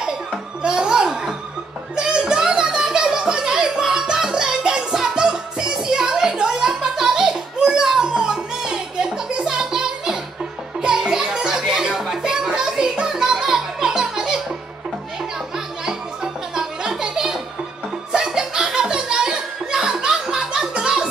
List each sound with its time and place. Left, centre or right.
0.7 s music: centre
2.0 s a sound: centre
5.1 s music: centre
15.5 s music: centre
18.1 s chuckle: centre
20.7 s music: right